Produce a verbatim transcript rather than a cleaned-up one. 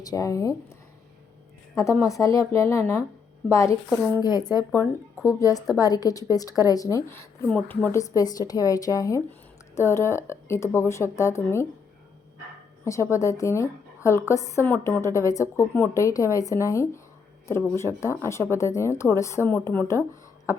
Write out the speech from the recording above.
आहे. आता मसाले आपल्याला ना बारीक करून घ्यायचं आहे, पण खूप जास्त बारीक याची पेस्ट करायची नाही, तर मोठी मोठीच पेस्ट ठेवायची आहे. तर इथं बघू शकता तुम्ही, अशा पद्धतीने हलकंसं मोठं मोठं ठेवायचं, खूप मोठंही ठेवायचं नाही. तर बघू शकता अशा पद्धतीने थोडंसं मोठं मोठं.